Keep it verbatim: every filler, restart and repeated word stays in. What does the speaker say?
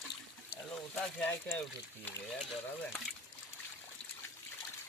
Hello, ওটা খেয়ে খেয়ে উঠেছি, ধরা যায়।